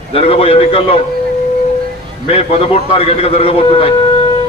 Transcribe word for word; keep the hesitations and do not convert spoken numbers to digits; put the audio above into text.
జరగబోయే ఎన్నికల్లో మే పదమూడు తారీఖు ఎన్నికలు జరగబోతున్నాయి.